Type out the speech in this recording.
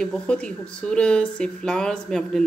बहुत ही खूबसूरत से फ्लावर्स मैं अपने।